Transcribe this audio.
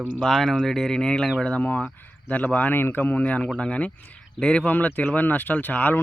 బాగానే ఉంది డైరీ, నేను ఇలా పెడదాము, దాంట్లో బాగానే ఇన్కమ్ ఉంది అనుకుంటాం. కానీ డైరీ ఫామ్లో తెలియని నష్టాలు చాలా.